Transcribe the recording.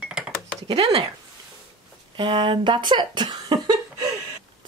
Stick it in there. And that's it.